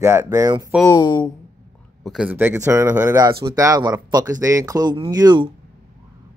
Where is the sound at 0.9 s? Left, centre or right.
Centre.